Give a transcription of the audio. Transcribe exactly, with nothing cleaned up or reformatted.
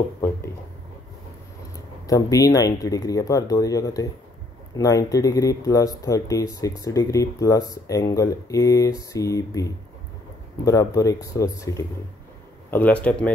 پراپرٹی۔ تاں B ninety degree ہے، بھر دو دی جگہ تے ninety degree plus thirty six degree plus angle A C B برابر اک سو اسی ڈگری۔ اگلا سٹیپ میں۔